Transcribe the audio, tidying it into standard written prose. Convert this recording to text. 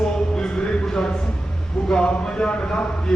Sol düz direkt vuracaksın. Bu gardına gelmeden.